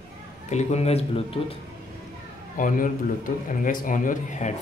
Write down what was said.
Click on guys Bluetooth, on your Bluetooth and guys on your headphone.